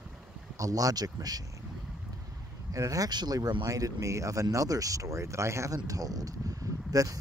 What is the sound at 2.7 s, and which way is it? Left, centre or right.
Speech, right.